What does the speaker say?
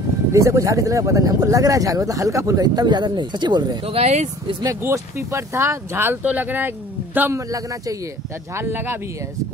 जैसे कोई झाड़ लगा पता नहीं, हमको लग रहा है झाल, मतलब हल्का फुल्का, इतना भी ज्यादा नहीं, सच्ची बोल रहे हैं। तो गाइस इसमें गोश्त पीपर था, झाल तो लगना एकदम लगना चाहिए, झाल लगा भी है इसको।